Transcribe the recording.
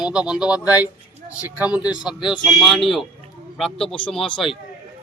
মমতা বন্দ্যোপাধ্যায়, শিক্ষামন্ত্রী শ্রদ্ধেয় সম্মানীয় ব্রাত্য বসু মহাশয়।